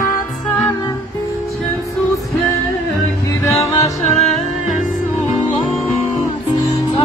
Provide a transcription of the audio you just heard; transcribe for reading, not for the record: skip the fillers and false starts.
ჩემს სულს ქერქი და მაშრე სულაც.